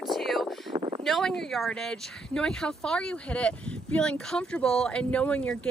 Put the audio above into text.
To knowing your yardage, knowing how far you hit it, feeling comfortable, and knowing your game.